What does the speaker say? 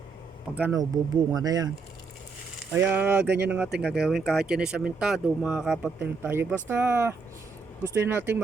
Pag ano, bubunga na yan. Kaya ganyan ang ating gagawin kahit yan ay samentado, makakapagtanim tayo. Basta gusto natin.